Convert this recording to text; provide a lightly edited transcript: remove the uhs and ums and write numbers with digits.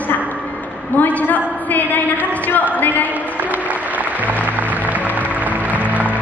もう一度盛大な拍手をお願いします。